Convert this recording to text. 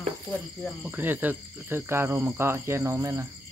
Buôn dương. មកគ្នាធ្វើការរមកកជានងមែនណា។